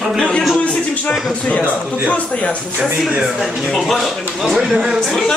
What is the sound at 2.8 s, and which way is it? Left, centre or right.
Speech, centre.